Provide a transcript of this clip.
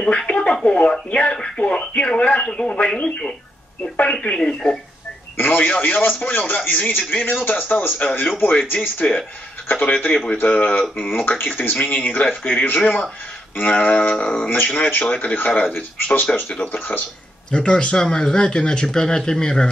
Что такого? Я что, первый раз иду в больницу, в поликлинику? Ну, я вас понял, да. Извините, 2 минуты осталось. Любое действие, которое требует, ну, каких-то изменений графика и режима, начинает человека лихорадить. Что скажете, доктор Хасов? Ну, то же самое, знаете, на чемпионате мира.